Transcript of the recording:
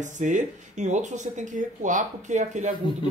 ser, em outros você tem que recuar porque aquele agudo do